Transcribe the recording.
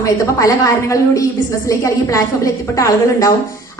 സമയത്ത് ഇപ്പൊ പല കാരണങ്ങളിലൂടെ ഈ ബിസിനസ്സിലേക്ക് അല്ലെങ്കിൽ പ്ലാറ്റ്ഫോമിൽ എത്തിപ്പെട്ട ആളുകളുണ്ടാവും.